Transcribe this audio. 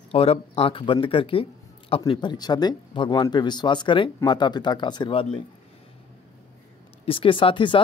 और अब आंख बंद करके अपनी परीक्षा दें, भगवान पे विश्वास करें, माता पिता का आशीर्वाद लें। इसके साथ ही साथ।